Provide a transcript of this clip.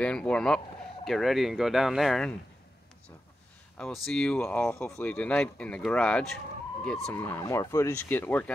In, warm up, get ready, and go down there. And so I will see you all hopefully tonight in the garage. Get some more footage, get work.